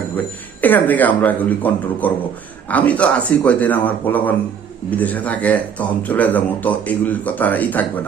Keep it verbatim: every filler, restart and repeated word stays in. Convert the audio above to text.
থাকবে, এখান থেকে আমরা এগুলি কন্ট্রোল করব। আমি তো আছি কয়দিন, আমার পোলাপান বিদেশে থাকে, তখন চলে যাবো, তো এগুলির কথা ই থাকবে না।